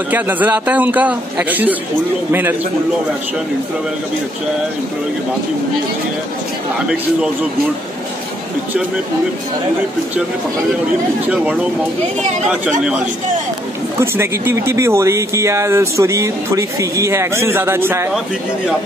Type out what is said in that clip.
क्या नजर आता है उनका एक्शन, मेहनत? Full of action. Interval का भी अच्छा है, इंटरवेल के बाद भी मूवी अच्छी है। Climax is also good. Picture में पूरी पिक्चर में पकड़ लिया और ये picture word of mouth पक्का चलने वाली है। कुछ नेगेटिविटी भी हो रही है कि यार स्टोरी थोड़ी फीकी है, एक्शन ज्यादा अच्छा है। फीकी नहीं, आप।